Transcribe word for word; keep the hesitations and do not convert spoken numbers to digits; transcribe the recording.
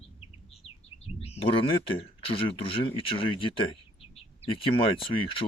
Боронити чужих дружин і чужих дітей, які мають своїх чоловіків.